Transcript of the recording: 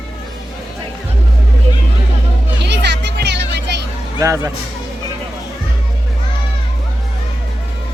मी जाते पण याला मजा येईल. जा जा.